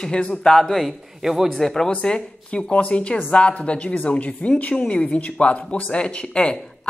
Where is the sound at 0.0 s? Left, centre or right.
Left.